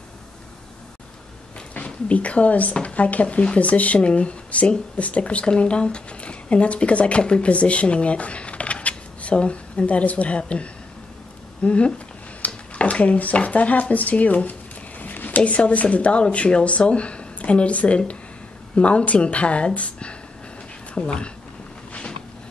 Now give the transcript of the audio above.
Because I kept repositioning, see, the sticker's coming down? And that's because I kept repositioning it. So, and that is what happened. Okay, so if that happens to you, they sell this at the Dollar Tree also, and it is in mounting pads. Hold on.